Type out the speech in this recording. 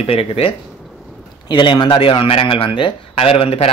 இப்போ இருக்குது. இதுலேயும் வந்து அதிகமான மரங்கள் வந்து அவர் வந்து.